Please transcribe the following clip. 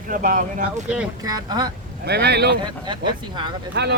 คาราบาวเนี่ยนะ โอเค แคนฮะ ไม่ลุง แอดสิงหาครับ ถ้า